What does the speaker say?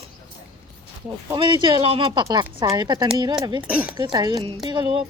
ก็ไม่ได้เจอเรามาปักหลักสายปัตตานีด้วยนะพี่ คือสายอื่นพี่ก็รู้ว่า